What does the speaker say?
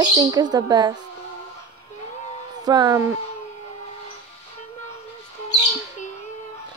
Think is the best from.